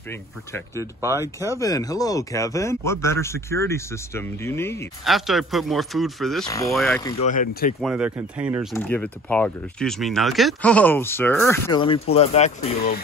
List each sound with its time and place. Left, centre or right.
0.7 s speech: centre
1.5 s speech: centre
7.2 s speech: left
7.8 s speech: centre; by 13.0 s left